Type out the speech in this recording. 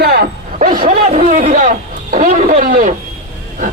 ওই সমাজ বিরোধীরা খুন করলো।